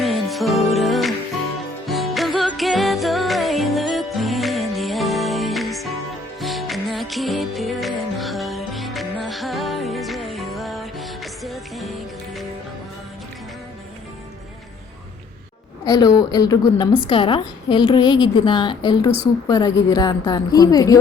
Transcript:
In a photo. Don't forget the way you look me in the eyes. And I keep you in my heart. In my heart is where you are. I still think of you. I want you coming back. Hello, ಎಲ್ರಿಗೂ ನಮಸ್ಕಾರ. ಎಲ್ಲರೂ ಹೇಗಿದ್ದೀರಾ? ಎಲ್ಲರೂ super ಆಗಿದ್ದೀರಾ ಅಂತ ಅನ್ಕೊಂತೀನಿ.